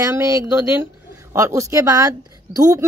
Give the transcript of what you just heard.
में 1-2 दिन, और उसके बाद धूप।